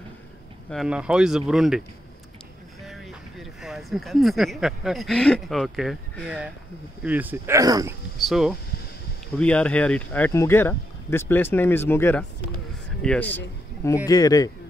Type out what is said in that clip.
And how is Burundi? Very beautiful, as you can see. Okay. Yeah. We see. So we are here at Mugera. This place name is Mugera. Yes. Mugere.